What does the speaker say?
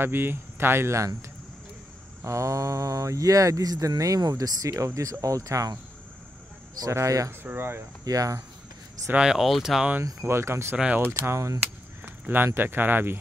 Thailand. Oh yeah, this is the name of the city of this old town. Seraya. Seraya. Yeah. Seraya Old Town. Welcome to Seraya Old Town, Lanta Krabi.